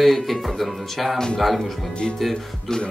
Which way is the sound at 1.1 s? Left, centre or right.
Left.